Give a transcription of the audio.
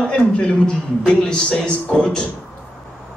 E ntle le Modimo. English says good.